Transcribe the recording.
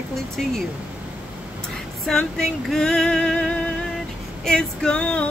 To you. Something good is going.